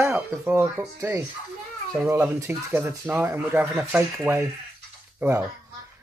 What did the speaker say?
Out before I cook tea. So we're all having tea together tonight and we're having a fake away. Well,